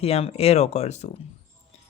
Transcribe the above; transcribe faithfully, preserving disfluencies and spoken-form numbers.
આમ એરો કરશું.